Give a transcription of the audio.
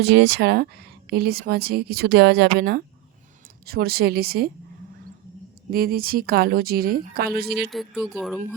জিরে ছাড়া ইলিশ মাছে কিছু দেওয়া যাবে না। সর্ষে ইলিশে দিয়ে দিচ্ছি কালো জিরে। কালো জিরেটা একটু গরম।